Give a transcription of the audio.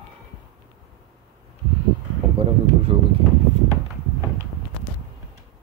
Bom, bora ver outro jogo aqui.